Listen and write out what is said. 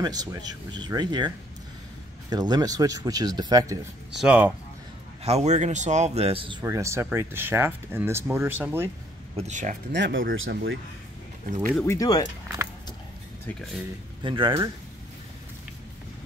Limit switch, which is right here. Got a limit switch which is defective. So how we're going to solve this is we're going to separate the shaft in this motor assembly with the shaft in that motor assembly. And the way that we do it, take a pin driver.